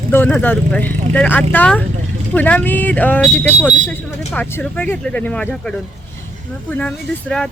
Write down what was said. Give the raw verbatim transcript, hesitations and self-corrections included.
दोन हजार रुपये. तर आता पुन्हा मी अ, तिथे पोलीस स्टेशनमध्ये पाचशे रुपये घेतले त्यांनी माझ्याकडून. मग पुन्हा मी दुसऱ्या.